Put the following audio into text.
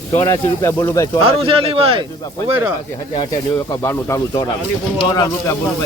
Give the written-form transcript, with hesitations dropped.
84 રૂપિયા બોલું ભાઈ. સારું છે અલીભાઈ. ઉભા રહો. 88, 90, 91, 92, 93, 94, 94 રૂપિયા બોલું ભાઈ.